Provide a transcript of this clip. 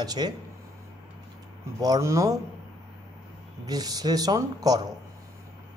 আছে বর্ণ বিশ্লেষণ করো।